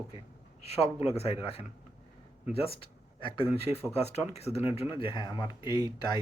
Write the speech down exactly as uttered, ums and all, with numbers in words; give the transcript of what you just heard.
ওকে, সবগুলোকে সাইডে রাখেন, জাস্ট একটা জিনিসেই ফোকাসড অন কিছুদিনের জন্য যে হ্যাঁ, আমার এইটাই।